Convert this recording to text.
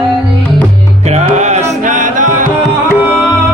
Krishna.